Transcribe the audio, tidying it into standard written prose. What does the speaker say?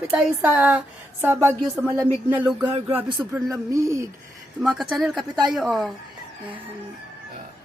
Tayo sa Baguio, sa malamig na lugar. Grabe, sobrang lamig. Mga ka-channel, kape tayo, oh. Ayan.